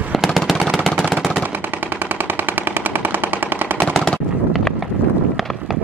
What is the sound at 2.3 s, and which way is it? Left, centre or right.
Machine gun, right.